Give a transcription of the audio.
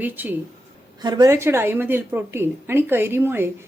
हरभऱ्याच्या डाळीमधील protein आणि कैरीमुळे.